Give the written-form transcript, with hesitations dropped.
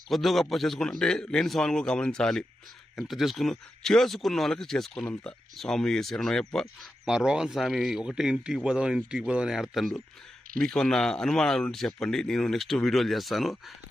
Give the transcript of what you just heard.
కొద్ది గొప్ప చేసుకున్న అంటే లేని స్వామిని కూడా గమనించాలి. ఎంత చేసుకున్న వాళ్ళకి చేసుకున్నంత. స్వామి శరణయ్యప్ప. మా రోహన్ స్వామి ఒకటే ఇంటికి పోదాం ఇంటికి పోదాం అని ఆడుతాడు. మీకు ఉన్న అనుమానాలు ఉంటే చెప్పండి, నేను నెక్స్ట్ వీడియోలు చేస్తాను.